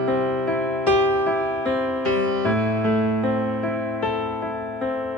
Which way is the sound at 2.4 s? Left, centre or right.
Left.